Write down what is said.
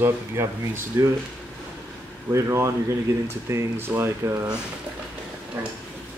Up if you have the means to do it. Later on, you're going to get into things like